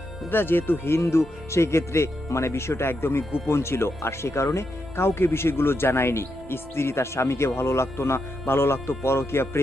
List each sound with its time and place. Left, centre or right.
0.3 s speech: left